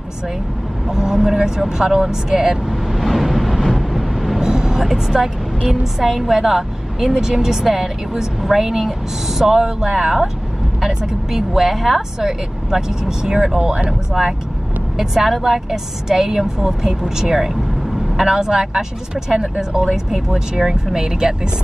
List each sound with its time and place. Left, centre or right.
0.8 s speech: centre
2.9 s vehicle: centre
4.4 s vehicle: right
5.7 s a woman's voice: centre
13.0 s speech: right
15.0 s a woman's voice: centre
15.7 s a woman's voice: centre